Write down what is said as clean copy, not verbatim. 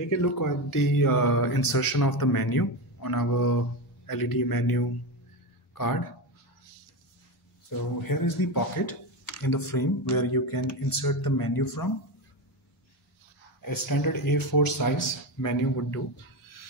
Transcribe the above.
Take a look at the insertion of the menu on our LED menu card. So here is the pocket in the frame where you can insert the menu from. A standard A4 size menu would do.